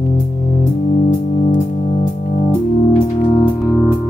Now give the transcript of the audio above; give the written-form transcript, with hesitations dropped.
(no speech)